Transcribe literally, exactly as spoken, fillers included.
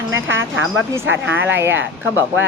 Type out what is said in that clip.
นะคะ ถามว่าพี่สัตว์หาอะไรอ่ะเขาบอกว่า